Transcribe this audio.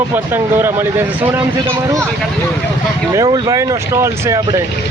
પતંગ દોરા મળી જશે. શું નામ છે તમારું? મેહુલભાઈનો સ્ટોલ છે આપણે.